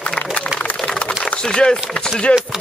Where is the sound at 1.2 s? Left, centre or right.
Left.